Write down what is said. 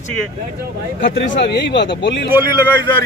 खत्री साहब यही बात है, बोली लगाई जा रही।